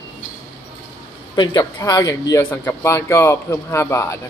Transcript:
เป็นกับข้าวอย่างเดียวสั่งกลับบ้านก็เพิ่ม 5 บาทนะ